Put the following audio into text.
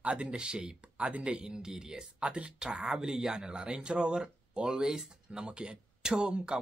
അതിന്റെ ഷേപ്പ്, അതിന്റെ ഇൻറ്റീരിയേഴ്സ്, അതിൽ ട്രാവൽ ചെയ്യാനുള്ള range rover always നമുക്ക് ഏറ്റവും